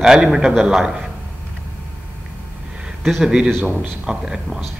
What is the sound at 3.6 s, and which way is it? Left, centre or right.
Speech, right.